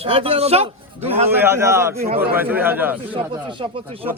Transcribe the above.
2000, শুকর ভাই, 2000। 2500, 2500।